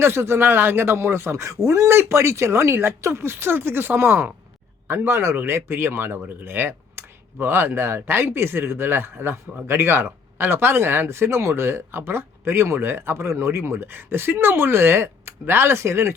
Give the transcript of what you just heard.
சுற்றினாலும் அங்கே தான் மூலஸ்தானம். உன்னை படிச்செல்லாம் நீ லட்சம் புஸ்தகத்துக்கு சமம். அன்பானவர்களே, பிரியமானவர்களே, இப்போ அந்த டைம் பீஸ் இருக்குதுல்ல, அதான் கடிகாரம். அதில் பாருங்கள், அந்த சின்ன முள், அப்புறம் பெரிய முள், அப்புறம் நொடி முள். இந்த சின்ன முள் வேலை செய்யலைன்னு.